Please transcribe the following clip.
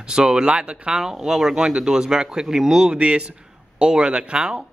So light the candle. What we're going to do is very quickly move this over the candle.